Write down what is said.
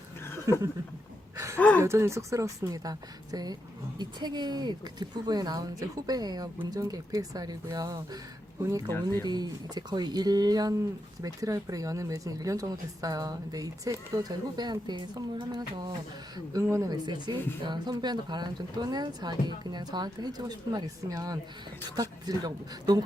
여전히 쑥스럽습니다. 이제 이 책의 그 뒷부분에 나오는 제 후배예요. 문정기 FSR이고요. 보니까 안녕하세요. 오늘이 이제 거의 1년 메트라이프를 연을 맺은 1년 정도 됐어요. 근데 이 책도 제 후배한테 선물하면서 응원의 메시지, 선배한테 바라는 점 또는 자기 그냥 저한테 해주고 싶은 말 있으면 부탁드리려고 너무.